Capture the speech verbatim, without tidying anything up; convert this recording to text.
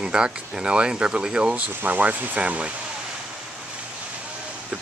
Back in L A in Beverly Hills with my wife and family.